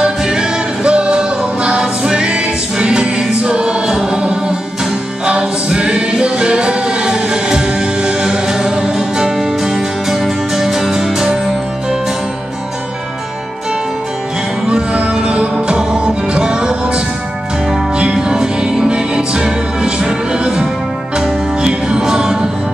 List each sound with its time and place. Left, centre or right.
0.0 s music: centre
5.2 s choir: right
14.7 s music: centre